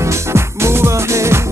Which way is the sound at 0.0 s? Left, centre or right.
Right.